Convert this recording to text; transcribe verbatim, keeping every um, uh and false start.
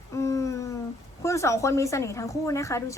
อืม คุณสองคนมีเสน่ห์ทั้งคู่นะคะดู